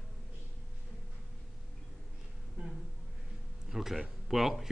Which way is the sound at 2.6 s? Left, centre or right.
Right.